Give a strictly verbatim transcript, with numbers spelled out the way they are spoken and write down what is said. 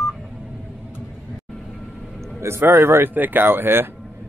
It's very, very thick out here.